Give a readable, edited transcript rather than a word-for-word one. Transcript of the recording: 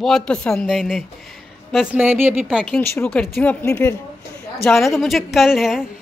बहुत पसंद है इन्हें। बस मैं भी अभी पैकिंग शुरू करती हूँ अपनी, फिर जाना तो मुझे कल है।